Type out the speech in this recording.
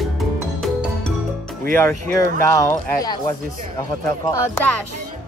We are here now at, what's this hotel called? Dash.